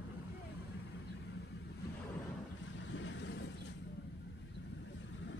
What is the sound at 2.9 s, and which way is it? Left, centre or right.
Vehicle, left.